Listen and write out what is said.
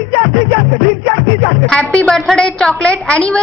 Happy birthday chocolate.